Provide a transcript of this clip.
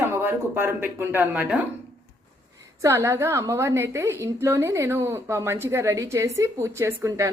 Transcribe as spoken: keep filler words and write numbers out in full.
అమ్మవారికి ఉపారం పెట్టుకుంటాను అనమాట. సో అలాగా అమ్మవారిని అయితే ఇంట్లోనే నేను మంచిగా రెడీ చేసి పూజ చేసుకుంటాను.